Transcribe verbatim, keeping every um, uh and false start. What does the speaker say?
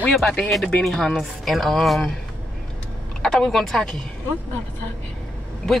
We about to head to Benihana's and um, I thought we were going to Taki. We going to Taki. We